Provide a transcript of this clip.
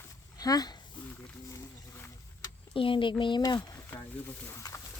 ฮะ อีหยังเด็กแม่ยายแมว ปากกาคือผสม